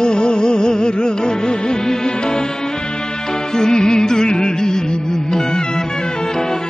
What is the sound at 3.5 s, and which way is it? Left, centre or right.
Music, left.